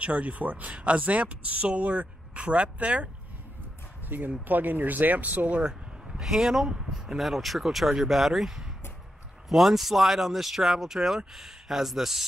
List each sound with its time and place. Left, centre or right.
0.0 s speech: right
4.3 s speech: right
5.7 s speech: centre